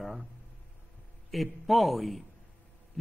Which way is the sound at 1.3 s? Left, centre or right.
Centre.